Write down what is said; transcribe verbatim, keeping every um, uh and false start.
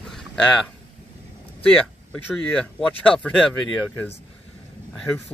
Ah. So yeah, make sure you watch out for that video, because I hopefully